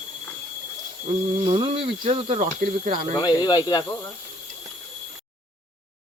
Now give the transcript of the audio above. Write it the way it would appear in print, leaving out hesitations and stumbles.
म्हणून मी विचारत होतो रॉकेल बिकेल आणून. बाबा, हे बाईक दाखव.